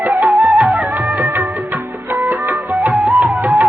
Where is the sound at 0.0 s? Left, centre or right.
Right.